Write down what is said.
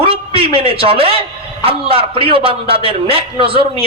মুরব্বী মেনে চলে, আল্লাহর প্রিয় বান্দাদের নেক নজর নিয়ে।